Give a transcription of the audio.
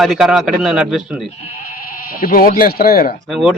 అధికారం అక్కడే నడిపిస్తుంది. ఇప్పుడు ఓట్లు వేస్తారా వేయరా? మేము ఓట్లు.